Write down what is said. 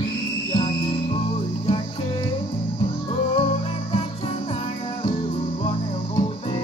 追いかけ、俺たちは流れる。